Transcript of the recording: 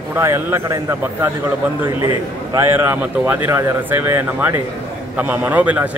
ಕೂಡ ಎಲ್ಲ ಕಡೆಯಿಂದ ಭಕ್ತಾದಿಗಳು ಬಂದು ಇಲ್ಲಿ ರಾಯರ ಮತ್ತು ವಾದಿರಾಜರ ಸೇವೆಯನ್ನು ಮಾಡಿ ತಮ್ಮ ಮನೋಭಿಲಾಷೆ.